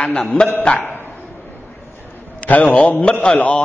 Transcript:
មិត្តត្រូវរកមិត្តឲ្យល្អ។